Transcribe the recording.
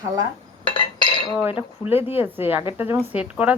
থালা। ও, এটা খুলে দিয়েছে, আগেরটা যেমন সেট করা।